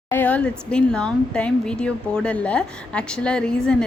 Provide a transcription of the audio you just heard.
Hi all, it's been long time video போடலை. ஆக்சுவலாக reason.